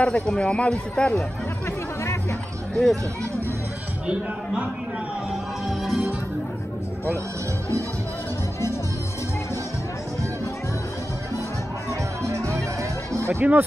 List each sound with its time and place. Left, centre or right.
0.0 s a man's voice: centre
2.7 s speech: centre
5.3 s music: centre
12.2 s music: right
13.4 s speech: right